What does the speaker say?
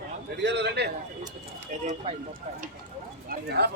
రెడ్డి గారు రండి.